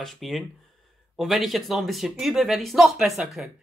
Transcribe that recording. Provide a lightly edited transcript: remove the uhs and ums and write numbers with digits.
Spielen. Und wenn ich jetzt noch ein bisschen übe, werde ich es noch besser können.